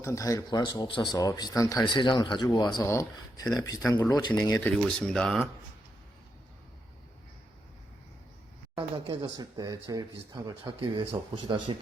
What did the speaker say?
같은 타일을 구할 수 없어서 비슷한 타일 3장을 가지고 와서 최대한 비슷한 걸로 진행해 드리고 있습니다. 한 장 깨졌을 때 제일 비슷한 걸 찾기 위해서 보시다시피.